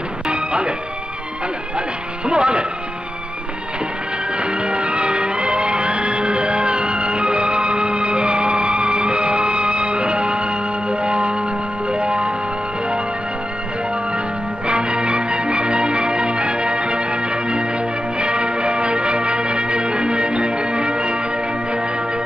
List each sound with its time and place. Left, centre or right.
0.3 s music: right
2.2 s speech: right
4.4 s music: right
14.7 s music: right